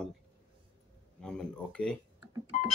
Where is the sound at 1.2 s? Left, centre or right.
Centre.